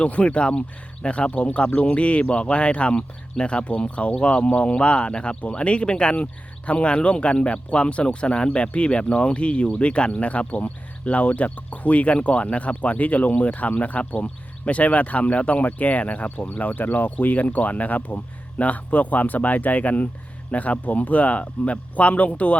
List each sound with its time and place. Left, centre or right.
0.0 s speech: left